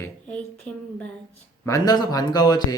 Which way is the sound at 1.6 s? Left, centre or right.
Centre.